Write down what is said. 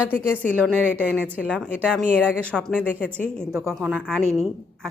থেকে সিলনের এটা এনেছিলাম। এটা আমি এর আগে স্বপ্নে দেখেছি, কিন্তু কখনো আনিনি।